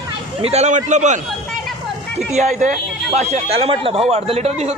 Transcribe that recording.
मी त्याला म्हटलं पण किती आहे ते 500. त्याला म्हटलं भाऊ अर्धा लिटर दिसत.